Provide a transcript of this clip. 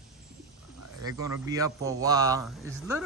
They're gonna be up for a while. It's a little